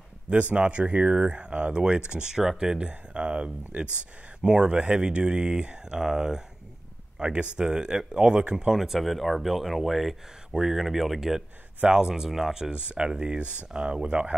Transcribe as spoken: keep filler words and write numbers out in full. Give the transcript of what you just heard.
This notcher here, uh, the way it's constructed, uh, it's more of a heavy duty, uh, I guess the all the components of it are built in a way where you're gonna be able to get thousands of notches out of these uh, without having